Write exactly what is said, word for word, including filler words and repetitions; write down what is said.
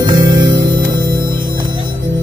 (no speech)